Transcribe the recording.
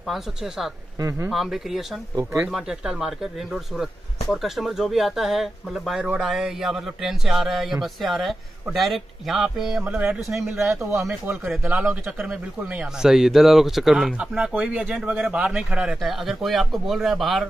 506-7 Ambe creation, Vardhman textile market, ring road, Surat. और customer जो भी आता है, मतलब बाय रोड आए या मतलब ट्रेन से आ रहा है या बस से आ रहा है, और डायरेक्ट यहाँ पे मतलब एड्रेस नहीं मिल रहा है तो वो हमें कॉल करे। दलालों के चक्कर में बिल्कुल नहीं आना है। सही है, दलालों के चक्कर में अपना कोई भी एजेंट वगैरह बाहर नहीं खड़ा रहता है। अगर कोई आपको बोल रहा है बाहर।